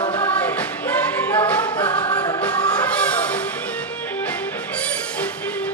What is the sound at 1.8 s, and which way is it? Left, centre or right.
Music, left.